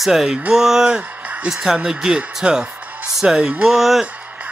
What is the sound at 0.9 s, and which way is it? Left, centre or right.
Music, right.